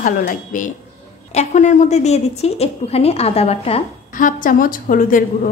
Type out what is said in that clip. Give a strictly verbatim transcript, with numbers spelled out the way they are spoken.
ভালো লাগবে। এখন এর মধ্যে দিয়ে দিচ্ছি একটুখানি আদা বাটা, হাফ চামচ হলুদের গুঁড়ো।